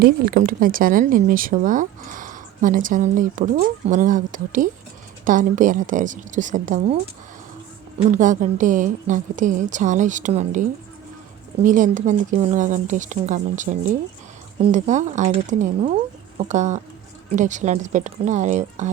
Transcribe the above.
Welcome to my channel. నేను మీ శోభ. మన ఛానల్లో ఇప్పుడు మునగాకుతోటి తాలింపు ఎలా తయారు చేయాలో చూసేద్దాము. మునగాకు అంటే నాకైతే చాలా ఇష్టం అండి. మీలో ఎంతమందికి మునగాకు అంటే ఇష్టం కామెంట్ చేయండి. ముందుగా ఆయిల్ అయితే నేను ఒక డేక్ష లాంటిది పెట్టుకుని.